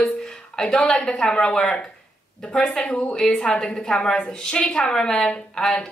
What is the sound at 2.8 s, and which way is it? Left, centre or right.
Speech, left.